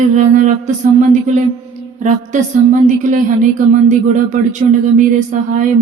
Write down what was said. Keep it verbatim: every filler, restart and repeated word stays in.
రక్త సంబంధికులే రక్త సంబంధికులే అనేక మంది గొడవ పడుచుండగా మీరే సహాయం.